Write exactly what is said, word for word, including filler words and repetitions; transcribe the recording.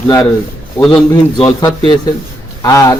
আপনার ওজনবিহীন জলছাদ পেয়েছেন। আর।